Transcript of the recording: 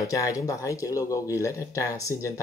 Chai chúng ta thấy chữ logo Gillette Extra Syngenta.